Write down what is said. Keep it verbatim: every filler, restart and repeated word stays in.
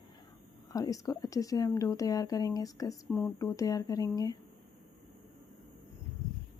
और इसको अच्छे से हम डो तैयार करेंगे, इसका स्मूथ डो तैयार करेंगे।